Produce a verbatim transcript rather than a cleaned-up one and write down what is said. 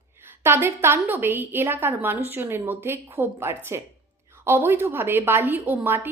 তাদের তাণ্ডবেই এলাকার মানুষজনের মধ্যে ক্ষোভ বাড়ছে। অবৈধভাবে বালি ও মাটি।